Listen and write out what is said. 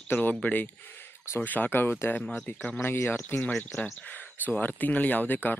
ಹೋಗಬೇಡಿ. So shock ಆಗುತ್ತೆ. ಮತ್ತು ಕಾಮನಾಗಿ ಅರ್ಥಿಂಗ್ ಮಾಡಿರ್ತಾರೆ. ಸೊ ಅರ್ಥಿಂಗ್ನಲ್ಲಿ ಯಾವುದೇ ಕಾರಣ.